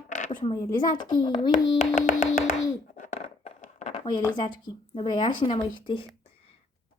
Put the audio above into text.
Proszę moje lizaczki. Ui. Moje lizaczki. Dobra, ja się na moich tych.